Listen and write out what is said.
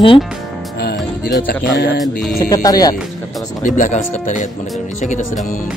Nah, jadi letaknya di Sekretariat. Di belakang Sekretariat Moneter Indonesia. Kita sedang